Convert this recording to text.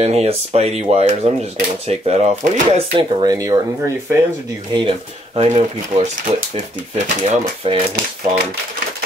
And he has Spidey wires. I'm just going to take that off. What do you guys think of Randy Orton? Are you fans or do you hate him? I know people are split 50-50. I'm a fan. He's fun.